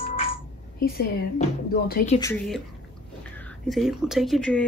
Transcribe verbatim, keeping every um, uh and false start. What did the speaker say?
He said, you gonna take your drip. He said, you gonna take your drip.